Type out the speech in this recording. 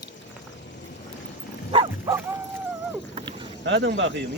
Hadi bakayım.